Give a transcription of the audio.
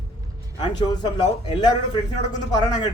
And show some love. എല്ലാവരുടെ ഫ്രണ്ട്സിനോടൊക്കെ ഒന്ന് പറയണം കേട്ടോ.